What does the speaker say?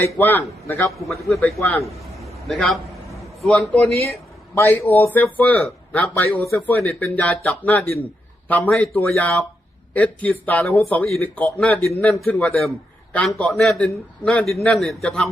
กว้างนะครับคุมวัชพืชใบกว้าง นะครับ ส่วนตัวนี้ไบโอเซฟเฟอร์นะไบโอเซฟเฟอร์เนี่ยเป็นยาจับหน้าดินทำให้ตัวยา ST Star และ H2E เนี่ยเกาะหน้าดินแน่นขึ้นกว่าเดิม การเกาะหน้าดินแน่นเนี่ยจะทำ